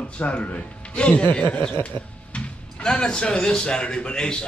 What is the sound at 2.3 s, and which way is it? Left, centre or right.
Speech, left.